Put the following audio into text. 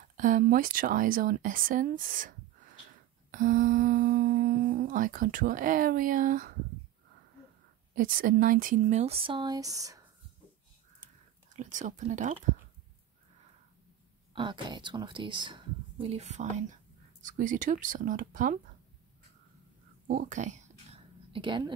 Moisture Eyezone Essence. Eye contour area. It's a 19 mil size. Let's open it up. Okay, it's one of these really fine squeezy tubes, so not a pump. Oh, okay. Again, a